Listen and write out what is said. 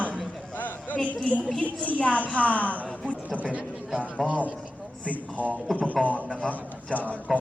เด็กหญิงพิชยาภา จะเป็นการมอบสิ่งของอุปกรณ์นะครับ จากกอง